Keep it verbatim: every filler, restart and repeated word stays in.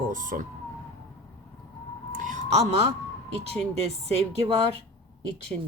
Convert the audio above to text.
Olsun. Ama içinde sevgi var, içinde.